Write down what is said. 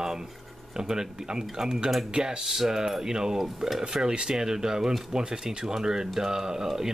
I'm gonna guess, you know, fairly standard 115 200, you